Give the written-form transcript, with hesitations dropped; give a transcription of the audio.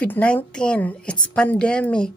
COVID-19, it's pandemic.